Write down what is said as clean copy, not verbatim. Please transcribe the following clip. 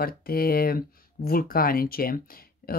Foarte vulcanice.